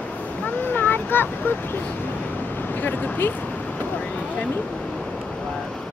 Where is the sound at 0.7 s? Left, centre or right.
Left.